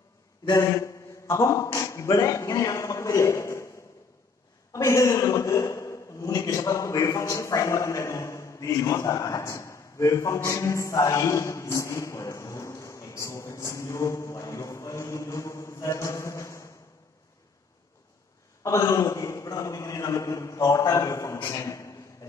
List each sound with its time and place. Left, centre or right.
0.5 s a man's voice: left
4.7 s a man's voice: left
18.6 s a man's voice: left